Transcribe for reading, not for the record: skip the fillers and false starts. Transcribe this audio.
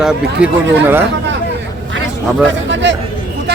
বিক্রি করবে ওনারা। আমরা।